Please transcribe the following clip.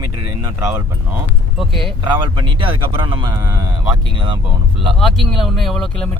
Metre இன்னும் travel பண்ணோம். Okay. Travel பண்ணிட்டு அதுக்கப்புறம் நம்ம வாக்கிங்ல தான் போகணும் ஃபுல்லா. வாக்கிங்ல இன்னும் எவ்வளோ கிலோமீட்டர்?